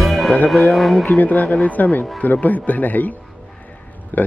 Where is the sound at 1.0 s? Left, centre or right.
Left.